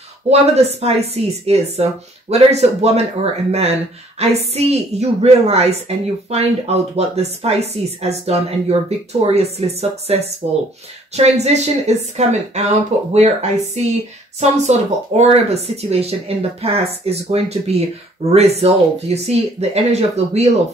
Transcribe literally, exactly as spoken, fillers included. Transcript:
Whoever the Pisces is, uh, whether it's a woman or a man, I see you realize and you find out what the Pisces has done and you're victoriously successful. Transition is coming up where I see some sort of a horrible situation in the past is going to be resolved. You see the energy of the Wheel of